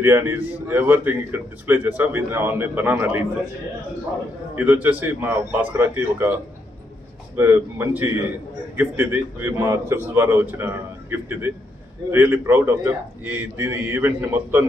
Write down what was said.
Biryanis, everything ఇక్కడ display చేస్తాం with on banana leaf. ఇది వచ్చేసి మా భాస్కరాకి ఒక మంచి గిఫ్ట్. ఇది మా చెఫ్స్ ద్వారా వచ్చిన గిఫ్ట్ ఇది. Really proud of them. దీని ఈవెంట్ని మొత్తం.